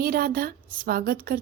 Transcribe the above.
मी राधा स्वागत करते.